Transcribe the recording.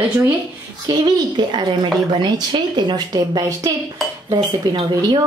જોઈએ કેવી રીતે આ રેમેડી બને છે તેનો step by step રેસિપીનો video.